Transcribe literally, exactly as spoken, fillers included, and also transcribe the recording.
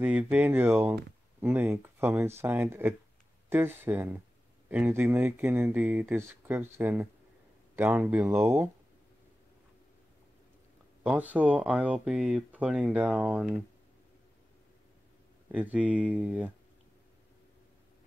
The video link from Inside Edition in the link in the description down below. Also, I will be putting down the